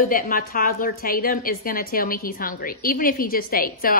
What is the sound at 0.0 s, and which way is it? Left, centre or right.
A woman's voice, left.